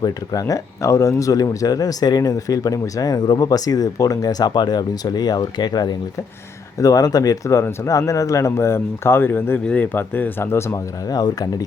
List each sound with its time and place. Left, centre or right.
0.0 s speech: left
11.1 s speech: left